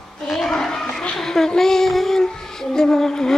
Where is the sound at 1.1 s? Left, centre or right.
Centre.